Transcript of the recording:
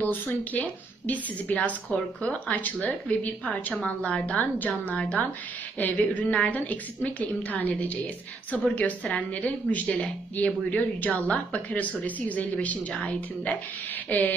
Olsun ki biz sizi biraz korku, açlık ve bir parça mallardan, canlardan ve ürünlerden eksiltmekle imtihan edeceğiz. Sabır gösterenleri müjdele diye buyuruyor Yüce Allah Bakara Suresi 155. ayetinde.